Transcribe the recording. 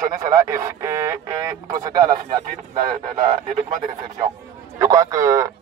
Cela et procéder à la signature des documents de réception. Je crois que.